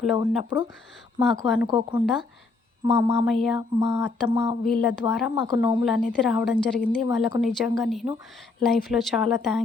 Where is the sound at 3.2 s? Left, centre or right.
Centre.